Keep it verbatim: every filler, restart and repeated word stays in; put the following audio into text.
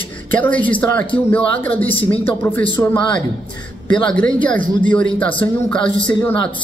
Quero registrar aqui o meu agradecimento ao professor Mário pela grande ajuda e orientação em um caso de estelionato.